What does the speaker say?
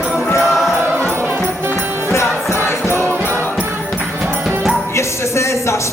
Wracaj do Jeszcze se.